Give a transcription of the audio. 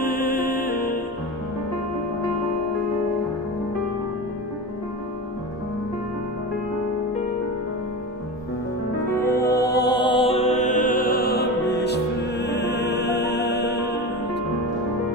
Wo er mich führt.